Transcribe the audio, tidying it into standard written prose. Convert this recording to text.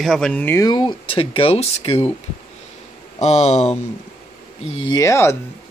We have a new to-go scoop. Yeah.